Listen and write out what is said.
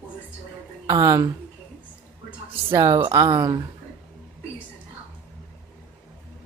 So.